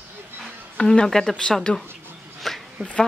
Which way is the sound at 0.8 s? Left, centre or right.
Centre.